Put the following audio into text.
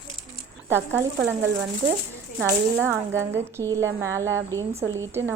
தக்காளி பழங்கள் வந்து நல்லா அங்கங்கே கீழே மேலே அப்படின்னு சொல்லிட்டு.